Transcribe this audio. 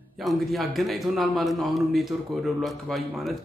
ያው እንግዲህ አገናኝቶናል ማለት ነው። አሁንም ኔትወርክ ወደ ወሎ አካባቢ ማለት።